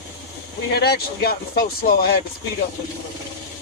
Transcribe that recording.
We had actually gotten so slow I had to speed up just a little bit.